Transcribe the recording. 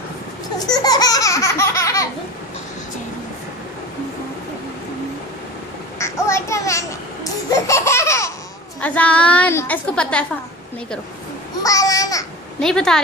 अजान, इसको पता है, नहीं करो, नहीं बता।